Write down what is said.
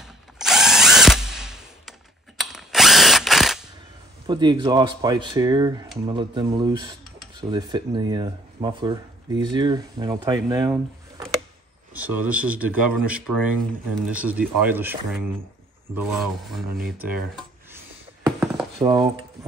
Put the exhaust pipes here. I'm gonna let them loose so they fit in the muffler easier. Then I'll tighten down. So this is the governor spring and this is the idler spring below underneath there. So